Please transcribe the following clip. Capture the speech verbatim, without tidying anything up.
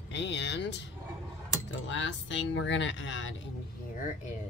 And the last thing we're gonna add in here is